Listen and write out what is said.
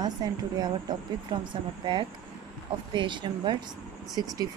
And today our topic from summer pack of page number 64.